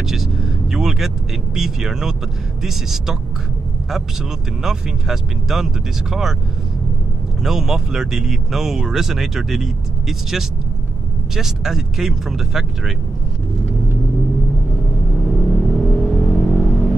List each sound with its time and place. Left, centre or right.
0.0 s speech: centre
4.6 s speech: centre
7.4 s speech: centre
15.2 s vehicle: centre